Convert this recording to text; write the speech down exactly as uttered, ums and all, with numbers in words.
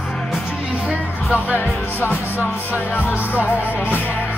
De er helt normale, sådan som sagerne står.